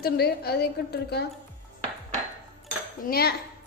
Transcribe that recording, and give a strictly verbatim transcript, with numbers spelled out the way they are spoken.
ഉണ്ട്, അതൊക്കെ ഇട്ടെടുക്കാം. പിന്നെ.